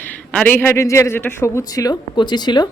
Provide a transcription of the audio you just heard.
আর এই হাইড্রেঞ্জিয়ার যেটা সবুজ ছিল, কচি ছিল,